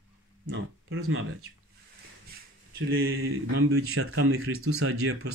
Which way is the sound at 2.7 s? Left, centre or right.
Right.